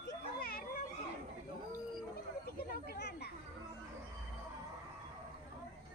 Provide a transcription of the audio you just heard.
വേറെ നോക്കണ. വേണ്ട.